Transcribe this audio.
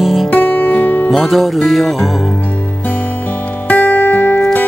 戻るよ。